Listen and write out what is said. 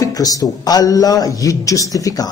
Fi Kristu Alla jiġġustifikana.